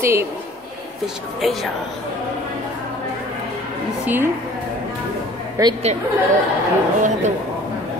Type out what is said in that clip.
See, Fish of Asia. You see? Right there. Oh, you don't have to.